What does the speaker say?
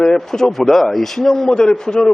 푸조보다 이 신형 모델의 푸조를